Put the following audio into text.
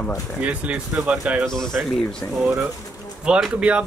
बात है। ये स्लीव्स पे वर्क आएगा दोनों साइड, स्लीव्स हैं। और वर्क भी आप।